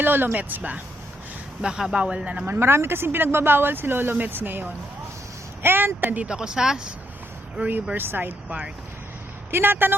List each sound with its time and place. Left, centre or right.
0.0 s speech: right
1.6 s speech: centre
2.5 s speech: right
6.2 s speech: centre
7.9 s speech: right
8.4 s speech: right
9.5 s speech: right